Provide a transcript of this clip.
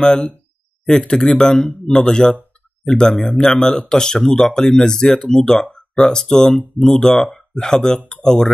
هيك تقريبا نضجت البامية. بنعمل الطشة، بنوضع قليل من الزيت، بنوضع رأس توم، بنوضع الحبق أو.